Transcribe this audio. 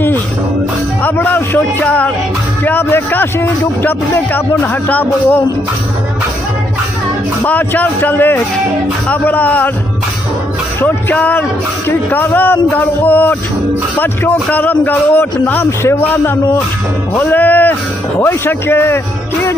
अबड़ार suture कि अब एकासे दुख तकलीफ अबुन हटाबओम। बाचर चले अबड़ार सोचर कि करम गड़ओत, पच्चो करम गड़ओत, नाम सेवा ननोत, होले होय सके कि